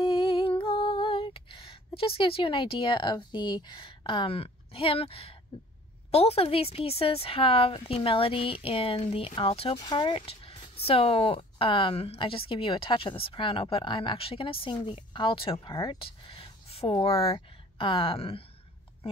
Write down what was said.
Ark. That just gives you an idea of the hymn. Both of these pieces have the melody in the alto part, so I just give you a touch of the soprano, but I'm actually going to sing the alto part for